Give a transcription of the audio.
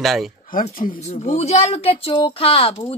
नहीं। हर चीज। भूजल के चोखा।